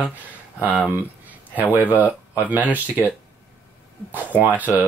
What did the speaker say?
However, I've managed to get quite a